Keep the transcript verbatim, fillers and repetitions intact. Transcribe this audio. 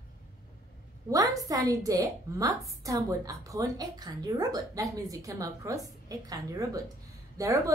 One sunny day, Max stumbled upon a candy robot. That means he came across a candy robot. The robot